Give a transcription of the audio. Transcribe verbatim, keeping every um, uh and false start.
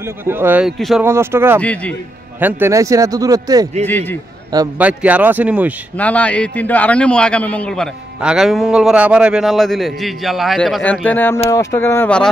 কিশোরগঞ্জ অষ্টগ্রাম। জি জি। হ্যাঁ, তেনে আইছেন এত দূরত্বে? জি জি। বাইক কি আরো আসেনি মহিষ? না না, এই তিনটা আরো নিমু আগামী মঙ্গলবারে। আগামী মঙ্গলবার আবার আইবেন আল্লাহ দিলে? জি জি, আল্লাহ হায়াতে বাঁচায়। এনতেনে আপনার অষ্টগ্রামে ভাড়া।